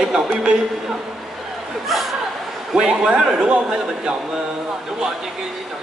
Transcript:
Chọn BB quen quá rồi đúng không? Hay là mình chọn Đúng rồi, chị kia.